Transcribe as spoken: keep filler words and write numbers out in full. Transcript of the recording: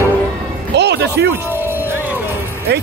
Oh, that's huge. There you go.